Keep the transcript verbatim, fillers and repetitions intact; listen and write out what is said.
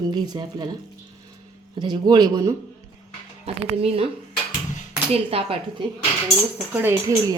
घ्यायचं आहे आपल्याला. आता त्याचे गोळे बनवू. आता इथं मी ना तेल तापाय ठेवते. आता मी मस्त कढई ठेवली.